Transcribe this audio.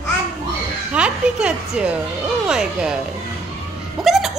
হাড্ডি খাচ্ছ? ও মাই গড। মুখে।